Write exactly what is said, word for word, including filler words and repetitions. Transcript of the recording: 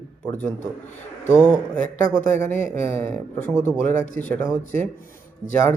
পর্যন্ত। তো একটা কথা এখানে প্রসঙ্গত বলে রাখছি, সেটা হচ্ছে যার।